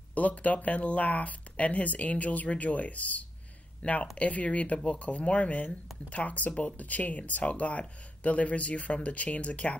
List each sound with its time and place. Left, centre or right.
0.1 s speech: left